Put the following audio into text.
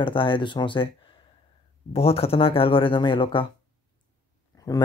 करता है दूसरों से। बहुत ख़तरनाक एल्गोरिदम है ये लोग का।